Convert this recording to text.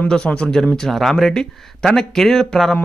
సంవత్సరం జన్మించిన రామిరెడ్డి తన కెరీర్ ప్రారంభం.